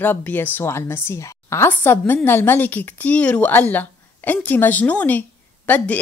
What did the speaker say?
الرب يسوع المسيح. عصب منا الملك كتير وقال لها: انت مجنونة، بدي.